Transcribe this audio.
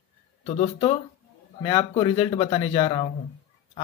तो दोस्तों, मैं आपको रिजल्ट बताने जा रहा हूँ।